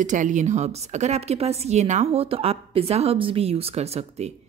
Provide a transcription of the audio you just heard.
Italian herbs. अगर आपके पास ये ना हो तो आप पिज़्ज़ा हर्ब्स भी यूज़ कर सकते।